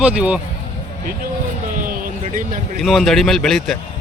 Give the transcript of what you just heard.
ಇವು? ಇದು ಒಂದು ಅಡಿ ಮೇಲೆ. ಇನ್ನೂ ಒಂದು ಅಡಿ ಮೇಲೆ ಬೆಳೆಯುತ್ತೆ.